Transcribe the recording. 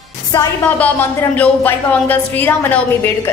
సాయిబాబా మందిరంలో వైభవంగా శ్రీరామనవమి వేడుక.